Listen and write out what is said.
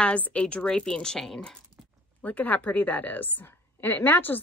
Has a draping chain. Look at how pretty that is. And it matches.